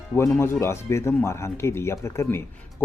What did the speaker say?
वनमजुरास बेदम मारहाण केली. या प्रकरणी.